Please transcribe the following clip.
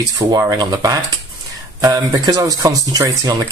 Beautiful wiring on the back. Because I was concentrating on the